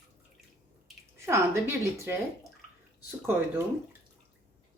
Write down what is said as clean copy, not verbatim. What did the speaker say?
Şu anda 1 litre su koydum.